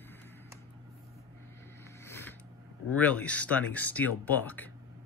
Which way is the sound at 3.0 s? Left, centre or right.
Centre.